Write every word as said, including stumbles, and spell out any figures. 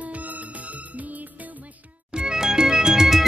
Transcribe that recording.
NEET मशा.